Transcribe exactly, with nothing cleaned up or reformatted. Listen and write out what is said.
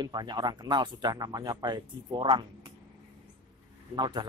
Banyak orang kenal sudah namanya Paidi Porang. Kenal udah.